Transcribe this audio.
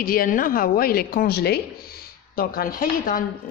ديالنا ها هو il est congelé. Donc غنحيد.